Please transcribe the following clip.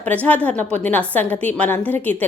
ప్రజాదరణ పొందిన సంగతి మనందరికీ.